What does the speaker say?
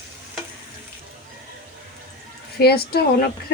পেঁয়াজটা অনেক।